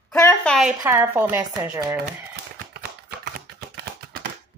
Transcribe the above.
Clarify, powerful messenger.